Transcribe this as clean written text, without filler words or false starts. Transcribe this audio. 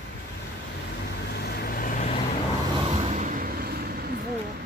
Во.